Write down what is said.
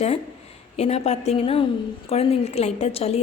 ஏன்னா பார்த்தீங்கன்னா குழந்தைங்களுக்கு லைட்டாக சளி.